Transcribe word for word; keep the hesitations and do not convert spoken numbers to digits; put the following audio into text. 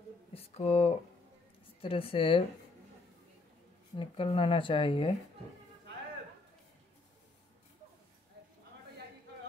इसको इस तरह से निकलना चाहिए।